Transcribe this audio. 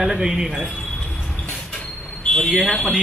पहले कहीं नहीं खाए। और ये है पनीर।